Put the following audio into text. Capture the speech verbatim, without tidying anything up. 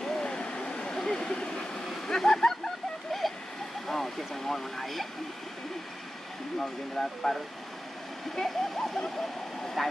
Oh, chia sang ngon con ấy. Ngon trên là par.